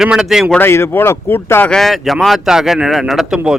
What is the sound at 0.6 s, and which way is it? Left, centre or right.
Speech, left.